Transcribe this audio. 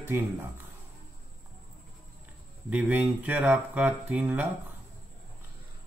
3 lakh, debenture आपका 3 लाख।